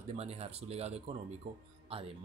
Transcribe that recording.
De manejar su legado económico, además.